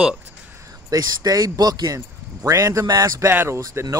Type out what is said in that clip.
Booked. They stay booking random ass battles that no